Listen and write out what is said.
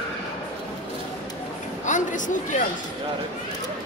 Andris Lukjans.